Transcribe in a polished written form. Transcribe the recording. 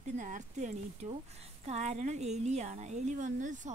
നേരത്തെ എണീറ്റു. കാരണം എലിയാണ്. എലി വന്ന്.